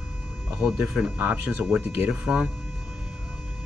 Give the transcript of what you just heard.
A whole different options of where to get it from.